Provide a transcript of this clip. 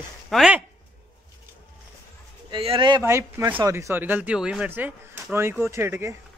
रोनी, अरे भाई मैं सॉरी गलती हो गई मेरे से, रोनी को छेड़ के।